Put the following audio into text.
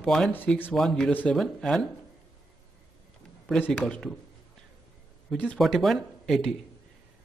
0.6107 and press equals to, which is 40.80.